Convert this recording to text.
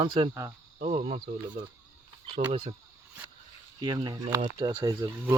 মানছেন? হ্যাঁ। ও মানছে বলে ধরো সব আছে। কি এমনি? না, একটা সাইজের।